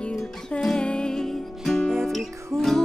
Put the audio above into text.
You play, every cool.